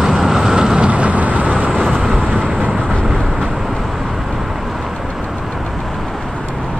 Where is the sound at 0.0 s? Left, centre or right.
Centre.